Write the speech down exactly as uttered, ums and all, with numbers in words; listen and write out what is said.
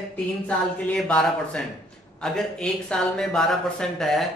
तीन साल के लिए बारह परसेंट। अगर एक साल में बारह परसेंट है।